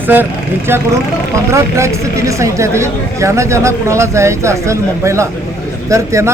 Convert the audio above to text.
Sir यांच्याकडून 15 tracks त्यांनी सांगितले की ज्यांना ज्यांना कुणाला जायचं असेल मुंबईला तर त्यांना.